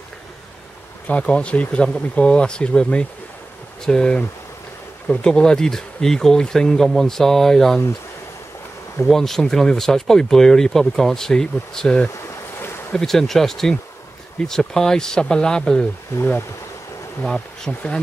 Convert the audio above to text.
I can't see because I haven't got my glasses with me. But it's got a double-headed eagle thing on one side and one something on the other side. It's probably blurry, you probably can't see it, but if it's interesting, it's a Pie Sabalabel lab something.